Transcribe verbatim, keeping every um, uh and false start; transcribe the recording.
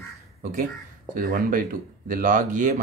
Okay, so இது one by two, இது lock ஏ.